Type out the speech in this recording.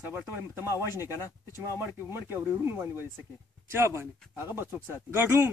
صبر، ته ما وژنې که نه؟ ته چې ما مړ کې او ورېرونو باندې ولې څه کې؟ چا باندې؟ هغه به څوک ساتي؟ ګډون.